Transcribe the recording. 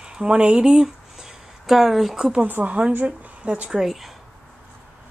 180. Got a coupon for 100. That's great.